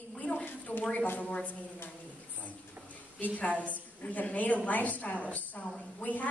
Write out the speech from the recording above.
We don't have to worry about the Lord's meeting our needs because we have made a lifestyle of sowing. We have.